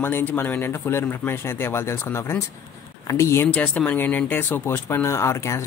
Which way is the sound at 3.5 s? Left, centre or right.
Centre.